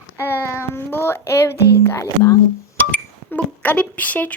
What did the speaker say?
Bu ev değil galiba. Bu garip bir şey.